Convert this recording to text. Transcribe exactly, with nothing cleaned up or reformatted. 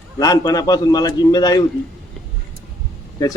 लहानपणापासून मला जिम्मेदारी होती. त्याच्या.